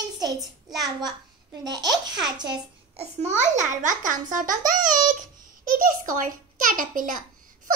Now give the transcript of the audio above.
Stage, larva. When the egg hatches, a small larva comes out of the egg. It is called caterpillar.